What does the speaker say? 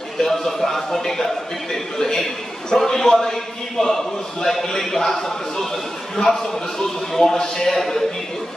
In terms of transporting the victim to the inn. Probably you are the innkeeper who's like willing to have some resources. You have some resources you want to share with the people.